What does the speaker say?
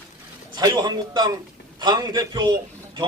자유한국당 당대표.